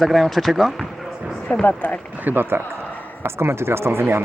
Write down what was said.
Zagrają trzeciego? Chyba tak. Chyba tak. A skomentuj teraz tą wymianę.